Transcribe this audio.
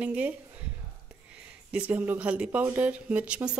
लेंगे, जिसमें हम लोग हल्दी पाउडर, मिर्च मसाला।